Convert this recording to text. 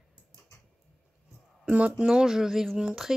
Maintenant, je vais vous montrer.